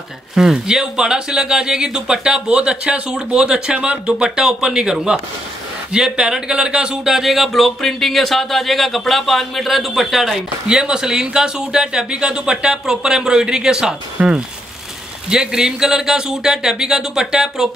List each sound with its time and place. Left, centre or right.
0.3 s speech: centre